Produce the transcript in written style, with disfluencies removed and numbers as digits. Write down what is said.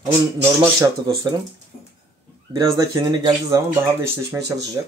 Ama normal şartta dostlarım, biraz da kendine geldiği zaman Bahar'la eşleşmeye çalışacak.